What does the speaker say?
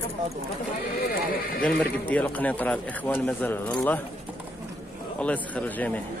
هذا المرقد ديال قنيطره الاخوان، مازال على الله، والله يسخر الجميع.